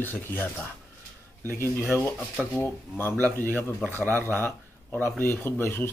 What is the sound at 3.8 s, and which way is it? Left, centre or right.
Speech, right.